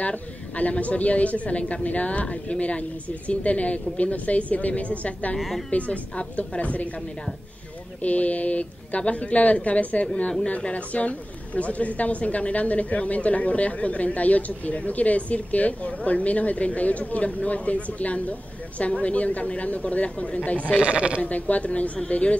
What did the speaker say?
A la mayoría de ellas a la encarnerada al primer año, es decir, sin tener, cumpliendo 6, 7 meses ya están con pesos aptos para ser encarneradas. Capaz que cabe hacer una aclaración. Nosotros estamos encarnerando en este momento las borregas con 38 kilos. No quiere decir que con menos de 38 kilos no estén ciclando. Ya hemos venido encarnerando corderas con 36 y con 34 en años anteriores.